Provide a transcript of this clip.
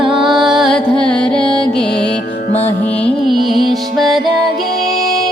ಗಂಗಾಧರಗೆ ಮಹೇಶ್ವರಗೆ.